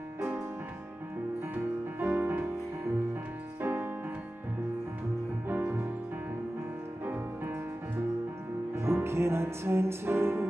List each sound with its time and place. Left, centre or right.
1.5 s music: right
3.6 s music: right
5.5 s music: right
8.7 s music: right